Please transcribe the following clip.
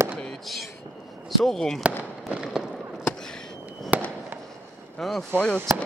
Page. So rum. Ja, Feuerzeug.